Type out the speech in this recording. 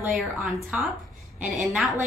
Layer on top, and in that layer